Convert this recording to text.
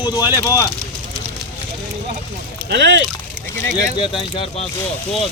હાલે ભાવા. 1, 2, 3, 4, 5, 6, 100.